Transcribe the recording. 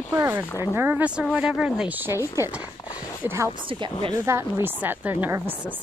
Or if they're nervous or whatever and they shake it, it helps to get rid of that and reset their nervous system.